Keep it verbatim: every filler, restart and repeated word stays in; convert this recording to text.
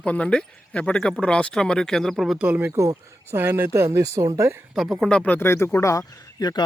పొందండి. ఎప్పటికప్పుడు రాష్ట్ర మరియు కేంద్ర ప్రభుత్వాలు మీకు సహాయాన్ని అయితే అందిస్తూ ఉంటాయి. తప్పకుండా ప్రతి రైతు కూడా ఈ యొక్క.